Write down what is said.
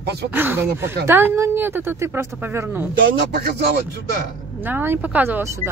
Посмотри, куда она показывает. Да ну нет, это ты просто повернул. Да она показала сюда. Да, она не показывала сюда.